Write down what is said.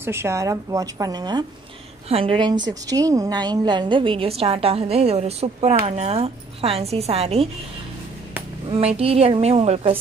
So ஷுவராக watch பண்ணுங்கள். 169லேருந்து video start ஆகுது. இது ஒரு சூப்பரான ஃபேன்சி சாரீ. மெட்டீரியலுமே உங்களுக்கு.